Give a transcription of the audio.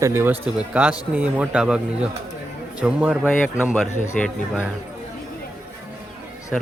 એટલી વસ્તુ ભાઈ કાચની મોટા ભાગની. જો ઝુમ્મર ભાઈ એક નંબર છે શેઠની પાસે.